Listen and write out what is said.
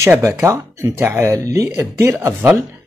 شبكة نتاع اللي دير الظل.